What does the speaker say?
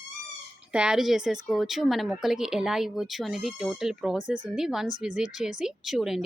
తయారు చేసేసుకోవచ్చు, మన మొక్కలకి ఎలా ఇవ్వచ్చు అనేది టోటల్ ప్రాసెస్ ఉంది. వన్స్ విజిట్ చేసి చూడండి.